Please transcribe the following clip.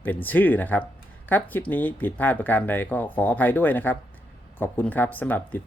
เป็นชื่อนะครับ ครับคลิปนี้ผิดพลาดประการใดก็ขออภัยด้วยนะครับ ขอบคุณครับสำหรับติด